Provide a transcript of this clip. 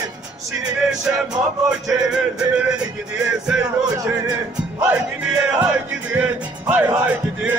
Şirine şemamoke, levere gidiye zeynoke. Hay gidiye, hay gidiye, hay hay gidiye.